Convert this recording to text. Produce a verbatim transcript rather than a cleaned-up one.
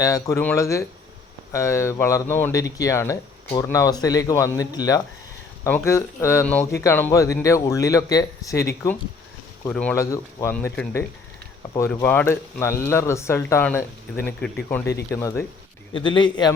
കുരുമുളക് വളർന്നുകൊണ്ടിരിക്കുകയാണ്, പൂർണ്ണ അവസ്ഥയിലേക്ക് വന്നിട്ടില്ല. നമുക്ക് നോക്കിക്കാണുമ്പോൾ ഇതിന്റെ ഉള്ളിലൊക്കെ ശരിക്കും കുരുമുളക് വന്നിട്ടുണ്ട്. അപ്പോൾ ഒരുപാട് നല്ല റിസൾട്ടാണ് ഇതിന് കിട്ടിക്കൊണ്ടിരിക്കുന്നത്. ഇതിൽ.